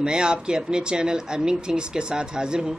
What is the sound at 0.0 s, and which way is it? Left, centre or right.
Speech, right.